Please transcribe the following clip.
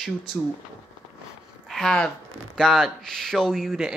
You to have God show you the